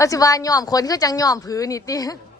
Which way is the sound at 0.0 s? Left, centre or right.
Centre.